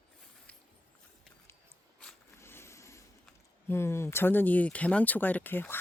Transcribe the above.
저는 이 개망초가 이렇게